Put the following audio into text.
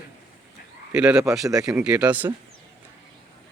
পিলারের পাশে দেখেন গেট আছে।